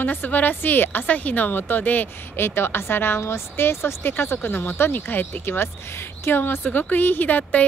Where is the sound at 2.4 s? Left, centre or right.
Left.